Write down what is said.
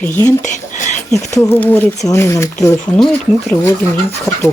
Клієнти, як то говориться, вони нам телефонують, ми привозимо їм картоплю.